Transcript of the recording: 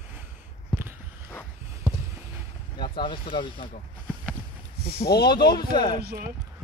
Ja co, wiesz co robić nogą. O, dobrze! Boże.